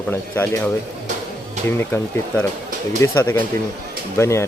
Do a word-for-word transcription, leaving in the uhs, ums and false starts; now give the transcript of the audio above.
આપણે ચાલીએ હવે ભીમની કંટી તરફ. તો વિડીયો સાથે કન્ટિન્યુ બન્યા.